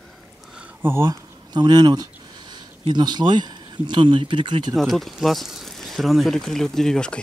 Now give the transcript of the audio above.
Ого, там реально вот видно слой бетонное перекрытие такое. А тут лаз стороны. Перекрыли вот деревяшкой.